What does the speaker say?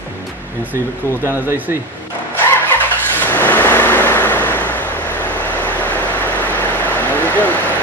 And see if it cools down his AC. There we go.